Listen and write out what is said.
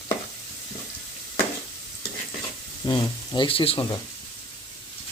Eggs తీసుకుంటా.